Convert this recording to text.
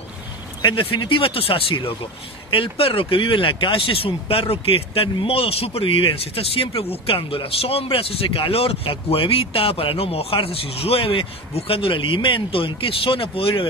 En definitiva, esto es así, loco. El perro que vive en la calle es un perro que está en modo supervivencia, está siempre buscando las sombras, ese calor, la cuevita para no mojarse si llueve, buscando el alimento, en qué zona poder ir a